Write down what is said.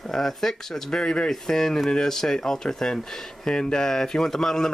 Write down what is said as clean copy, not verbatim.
thick, so it's very, very thin, and it does say ultra thin. And if you want the model number,